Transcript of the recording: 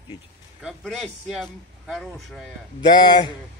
Компрессия хорошая. Да.